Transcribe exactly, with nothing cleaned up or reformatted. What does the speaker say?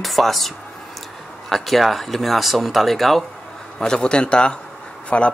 Fácil. Aqui a iluminação não tá legal, mas eu vou tentar falar.